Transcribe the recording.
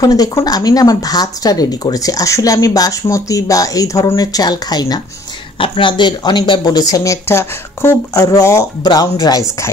দেখুন আমি না আমার ভাতটা রেডি করেছি। আসলে আমি বাসমতি বা এই ধরনের চাল খাই না, আপনাদের অনেকবার বলেছি আমি একটা খুব র ব্রাউন রাইস খাই।